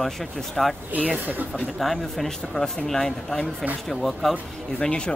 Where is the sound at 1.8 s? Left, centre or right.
Centre.